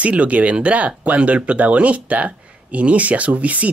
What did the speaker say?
Lo que vendrá cuando el protagonista inicia sus visitas.